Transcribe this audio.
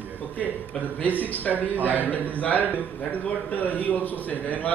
Okay, but the basic studies and the desire, that is what he also said.